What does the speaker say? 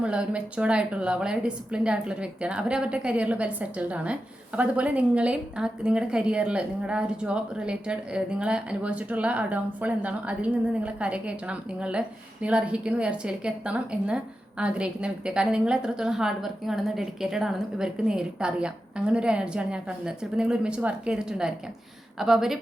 ഉള്ള ഒരു മെച്ചുവേർഡ് ആയിട്ടുള്ള, വളരെ ഡിസിപ്ലിൻഡ് ആയിട്ടുള്ള ഒരു വ്യക്തിയാണ്. അവരവരുടെ കരിയറിൽ വെൽ സെറ്റിൽഡ് ആണ്. അപ്പോൾ അതുപോലെ നിങ്ങളെയും നിങ്ങളുടെ കരിയറിൽ നിങ്ങളുടെ ആ ഒരു ജോബ് റിലേറ്റഡ് നിങ്ങളെ അനുഭവിച്ചിട്ടുള്ള ആ ഡൗൺഫോൾ എന്താണോ അതിൽ നിന്ന് നിങ്ങളെ കരകയറ്റണം, നിങ്ങൾ അർഹിക്കുന്ന ഉയർച്ചയിലേക്ക് എത്തണം എന്ന് ആഗ്രഹിക്കുന്ന വ്യക്തിയാണ്. കാരണം നിങ്ങൾ എത്രത്തോളം ഹാർഡ് വർക്കിംഗ് ആണെന്ന്, ഡെഡിക്കേറ്റഡ് ആണെന്നും ഇവർക്ക് നേരിട്ടറിയാം. അങ്ങനെ ഒരു എനർജിയാണ് ഞാൻ കാണുന്നത്. ചിലപ്പോൾ നിങ്ങൾ ഒരുമിച്ച് വർക്ക് ചെയ്തിട്ടുണ്ടായിരിക്കാം. അപ്പോൾ അവർ